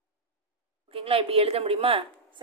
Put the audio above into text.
ஓகேங்களா? இப்படி எழுத முடியுமா?